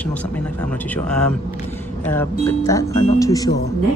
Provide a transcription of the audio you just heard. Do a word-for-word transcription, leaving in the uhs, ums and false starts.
Or something like that, I'm not too sure. Um, uh, but that I'm not too sure.